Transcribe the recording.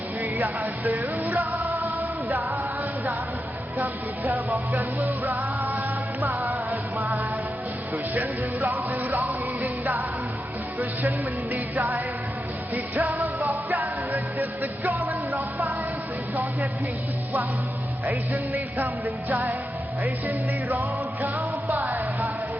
อยากจะร้องดังดังคำที่เธอบอกกันว่ารักมากมายก็ฉันจะร้องจะร้องให้ดังๆก็ฉันมันดีใจ ที่เธอมาบอกกันและจะตะโกนมันออกไปฉันขอแค่เพียงสักวันให้ฉันได้ทำดังใจ ให้ฉันได้ร้องเข้าไปให้